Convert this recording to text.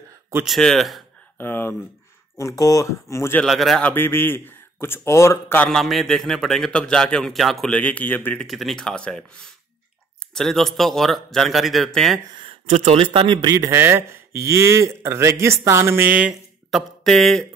कुछ उनको मुझे लग रहा है अभी भी कुछ और कारनामे देखने पड़ेंगे, तब जाके उनकी आंख खुलेगी कि ये ब्रीड कितनी खास है। चलिए दोस्तों और जानकारी दे देते हैं। जो चोलिस्तानी ब्रीड है ये रेगिस्तान में तपते